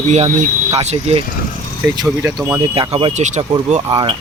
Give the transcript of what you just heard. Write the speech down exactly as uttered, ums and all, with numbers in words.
আমি কাছে গিয়ে সেই ছবিটা তোমাদের দেখাবার চেষ্টা করব। আর।